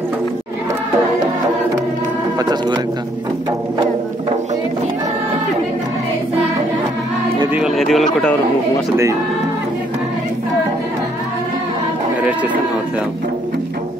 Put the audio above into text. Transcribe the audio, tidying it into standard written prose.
50 घोड़े का। यदि वाला कोटा और हुआ से दे रजिस्ट्रेशन होते अब।